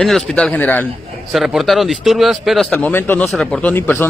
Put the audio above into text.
En el Hospital General se reportaron disturbios, pero hasta el momento no se reportó ni persona.